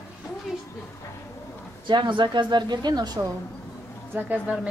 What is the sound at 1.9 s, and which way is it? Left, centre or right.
Speech, right.